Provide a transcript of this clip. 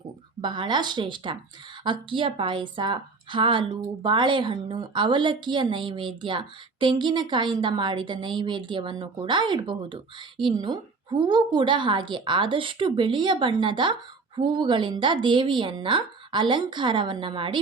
ಬಹಳ ಶ್ರೇಷ್ಠ. ಅಕ್ಕಿಯ ಪಾಯಸ, ಹಾಲು, ಬಾಳೆಹಣ್ಣು, ಅವಲಕ್ಕಿಯ ನೈವೇದ್ಯ, ತೆಂಗಿನಕಾಯಿಂದ ಮಾಡಿದ ನೈವೇದ್ಯವನ್ನು ಕೂಡ ಇಡಬಹುದು. ಇನ್ನು ಹೂವು ಕೂಡ ಹಾಗೆ, ಆದಷ್ಟು ಬಿಳಿಯ ಬಣ್ಣದ ಹೂವುಗಳಿಂದ ದೇವಿಯನ್ನು ಅಲಂಕಾರವನ್ನು ಮಾಡಿ.